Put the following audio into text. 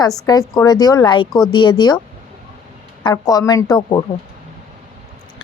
Subscribe করে দিও, লাইকও দিয়ে দিও আর কমেন্টও করো।